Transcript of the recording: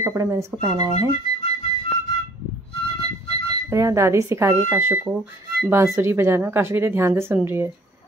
कपड़े मैंने इसको पहनाए हैं। और यहाँ दादी सिखा रही है काशू को बांसुरी बजाना। काशू कितने ध्यान से सुन रही है।